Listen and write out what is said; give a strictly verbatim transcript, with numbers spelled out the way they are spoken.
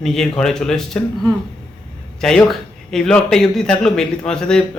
নিজের ঘরে চলে এসেছেন। হুম। যাই হোক, এই ব্লগটা এই অবধি থাকলো। মেনলি তোমার সাথে।